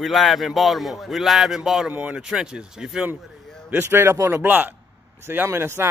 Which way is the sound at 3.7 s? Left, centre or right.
Right.